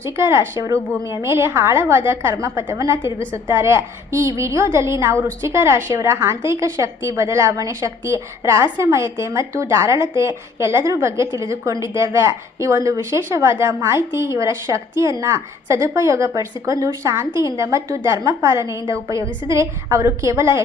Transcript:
ವೃಶ್ಚಿಕ ರಾಶಿಯವರು ಭೂಮಿಯ ಮೇಲೆ ಆಳವಾದ ಕರ್ಮಪಥವನ್ನು ತಿರುಗಿಸುತ್ತಾರೆ. ಈ ವಿಡಿಯೋದಲ್ಲಿ ನಾವು ವೃಶ್ಚಿಕ ರಾಶಿಯವರ ಆಂತರಿಕ ಶಕ್ತಿ, ಬದಲಾವಣೆ ಶಕ್ತಿ, ರಹಸ್ಯಮಯತೆ ಮತ್ತು ಧಾರಾಳತೆ ಎಲ್ಲದರ ಬಗ್ಗೆ ತಿಳಿದುಕೊಂಡಿದ್ದೇವೆ. ಈ ಒಂದು ವಿಶೇಷವಾದ ಮಾಹಿತಿ ಇವರ ಶಕ್ತಿಯನ್ನು ಸದುಪಯೋಗಪಡಿಸಿಕೊಂಡು ಶಾಂತಿಯಿಂದ ಮತ್ತು ಧರ್ಮ ಪಾಲನೆಯಿಂದ ಉಪಯೋಗಿಸಿದರೆ ಅವರು ಕೇವಲ.